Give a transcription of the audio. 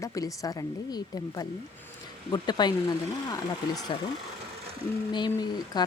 పిలుస్తారండి ఈ టెంపుల్ని. గుట్ట పైన ఉన్నందున అలా పిలుస్తారు. మేము.